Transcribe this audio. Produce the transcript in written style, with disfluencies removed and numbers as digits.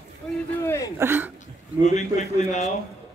What are you doing? Moving quickly now.